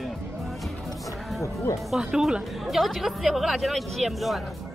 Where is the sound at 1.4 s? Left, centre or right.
Left.